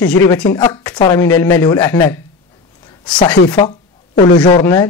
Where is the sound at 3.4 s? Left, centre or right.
Centre.